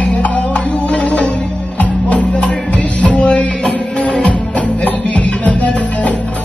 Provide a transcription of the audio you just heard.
عيوني وأكتر بشوي قلبي ما غنى.